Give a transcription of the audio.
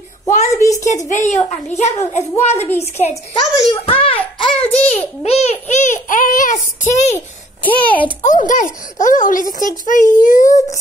Wildebeest Kids video, and be careful, it's Wildebeest Kids. WILDBEAST Kids. Oh guys, those are only the things for you.